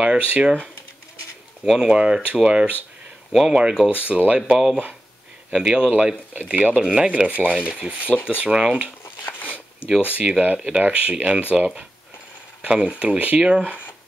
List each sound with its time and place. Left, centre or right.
0.0 s speech: right
1.6 s speech: centre
3.3 s speech: centre; by 7.6 s right
8.0 s speech: left
8.4 s speech: centre
9.2 s a sound: left
10.0 s speech: right